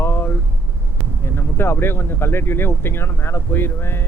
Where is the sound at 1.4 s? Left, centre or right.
Left.